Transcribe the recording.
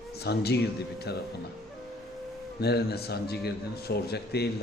Sancı girdi bir tarafına. Nerene sancı girdiğini soracak değiller.